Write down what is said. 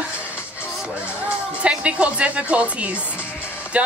Technical difficulties.